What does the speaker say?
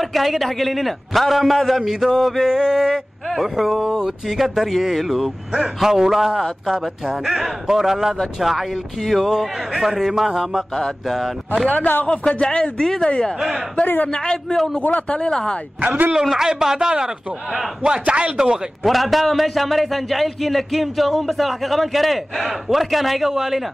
Warka hayga dhexgelinina. Qaramada Midoobay qaxootiga daryeelow, howlahaad qabataan, qorallada jacaylkiyo farrimaha ma qaadaan. Aryaadhaha, qofka jacayl diidaya beriga nacayb miyuu nugula tali lahaay? Cabdullow, nacayb ba haddaad aragto waa jacayl dawaqay. War haddaaba meeshaa maraysaan jacaylkiinna Kim Jong Un basa wax ka qaban karee, warkaan hayga waalina.